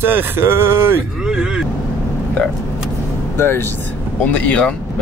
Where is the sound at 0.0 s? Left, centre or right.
Right.